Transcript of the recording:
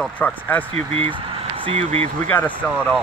Trucks, SUVs, CUVs, we got to sell it all.